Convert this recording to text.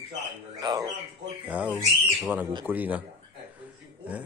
Ciao. Ciao, questa fa una coccolina? Eh?